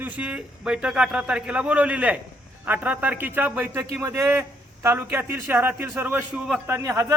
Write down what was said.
दिवशी बैठक 18 तारखेला बोलवलेली आहे. 18 तारखेच्या बैठकीमध्ये तालुक्यातील, शहरातील सर्व शिवभक्तांनी हजर.